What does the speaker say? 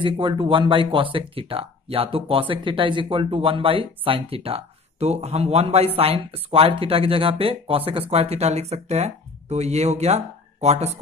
Equal to 1 by cosec theta, या तो cosec theta is equal to 1 by sine theta. तो हम 1 by sine square theta की जगह पे cosec square theta लिख सकते हैं। तो ये हो गया कॉट।